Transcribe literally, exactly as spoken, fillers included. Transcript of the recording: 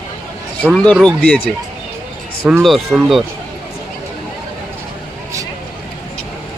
সুন্দর রূপ দিয়েছে, সুন্দর সুন্দর।